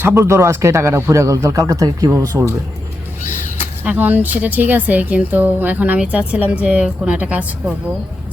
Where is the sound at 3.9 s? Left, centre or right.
Right.